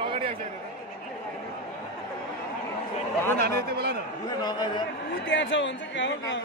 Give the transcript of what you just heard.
अगाडि आइसक्यो। ऊ त्यहाँ छ भन्छ कहाँ।